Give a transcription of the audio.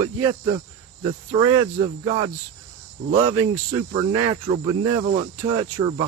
But yet the threads of God's loving, supernatural, benevolent touch are